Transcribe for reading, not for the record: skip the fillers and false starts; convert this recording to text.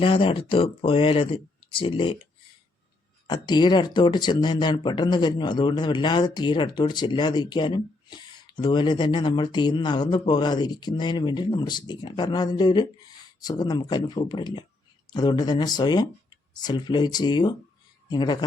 വല്ലാതെ അടുത്ത് പോയാലത് ആ തീയുടെ അടുത്തോട്ട് ചെന്നാൽ എന്താണ്, പെട്ടെന്ന് കരിഞ്ഞു. അതുകൊണ്ട് വല്ലാതെ തീയുടെ അടുത്തോട്ട് ചെല്ലാതിരിക്കാനും അതുപോലെ തന്നെ നമ്മൾ തീയിൽ നിന്ന് അകന്നു പോകാതിരിക്കുന്നതിന് വേണ്ടി നമ്മൾ ശ്രദ്ധിക്കണം. കാരണം അതിന്റെ ഒരു സുഖം നമുക്ക് അനുഭവപ്പെടില്ല. അതുകൊണ്ട് തന്നെ സ്വയം സെൽഫ് ലവ് ചെയ്യൂ. നിങ്ങളുടെ.